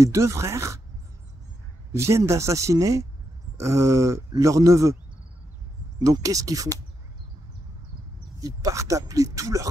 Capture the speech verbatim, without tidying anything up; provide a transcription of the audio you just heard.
Les deux frères viennent d'assassiner euh, leur neveu. Donc qu'est-ce qu'ils font? Ils partent appeler tous leurs